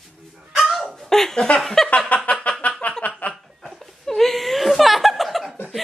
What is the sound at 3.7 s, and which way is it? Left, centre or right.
Laughter, centre.